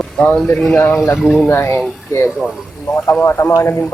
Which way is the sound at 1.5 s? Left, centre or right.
Left.